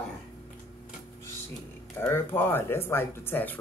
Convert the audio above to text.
Shit, third party. That's why you detached.